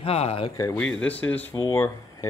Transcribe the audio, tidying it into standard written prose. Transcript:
Hi, okay, this is for